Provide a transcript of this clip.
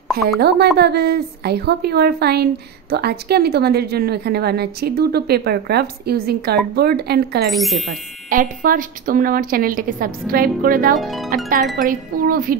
Hello my bubbles, I hope you are fine. তো আজকে আমি তোমাদের জন্য এখানে বানাচ্ছি দুটো paper crafts using cardboard and colouring papers. At first তোমরা আমার চ্যানেলটাকে সাবস্ক্রাইব করে দাও আর তারপরে পুরো।